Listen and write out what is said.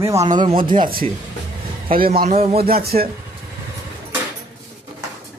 আমি মানবের মধ্যে আছি, তাহলে মানবের মধ্যে আছে।